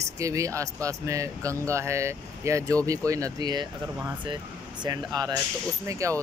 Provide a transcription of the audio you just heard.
जिसके भी आसपास में गंगा है या जो भी कोई नदी है, अगर वहाँ से सैंड आ रहा है तो उसमें क्या होता।